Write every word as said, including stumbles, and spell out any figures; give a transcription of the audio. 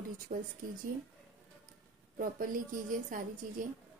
Rituals कीजिए, properly कीजिए सारी चीज़ें।